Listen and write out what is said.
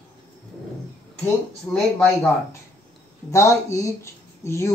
Things made by God. The is.